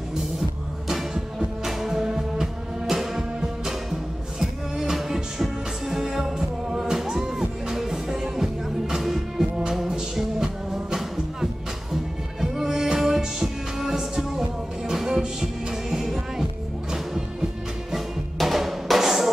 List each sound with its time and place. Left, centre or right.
0.1 s music: centre
17.9 s music: centre